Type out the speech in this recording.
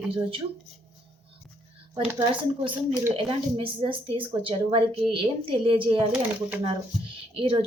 ఈరోజు వారి పర్సన్ కోసం మీరు ఎలాంటి మెసేజెస్ తీసుకొచ్చారు? వారికి ఏం తెలియజేయాలి అనుకుంటున్నారు ఈరోజు?